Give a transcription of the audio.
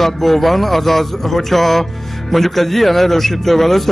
Van, azaz, hogyha mondjuk egy ilyen erősítővel össze